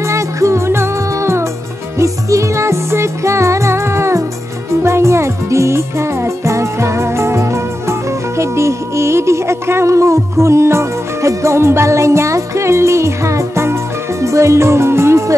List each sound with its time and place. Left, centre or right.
0.0 s music: right